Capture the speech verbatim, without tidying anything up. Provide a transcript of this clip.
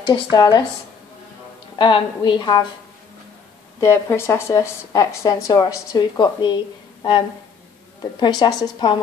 Distalis, um, we have the processus extensoris. So we've got the um, the processus palmaris.